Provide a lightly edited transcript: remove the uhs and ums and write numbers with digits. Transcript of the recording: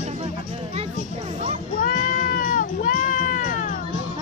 Wow! Wow!